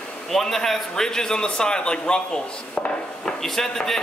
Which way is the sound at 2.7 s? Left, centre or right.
Centre.